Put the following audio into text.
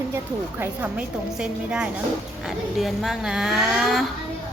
ถึงจะถูกใครทำไม่ตรงเส้นไม่ได้นะลูกอ่ะเดือนมากนะ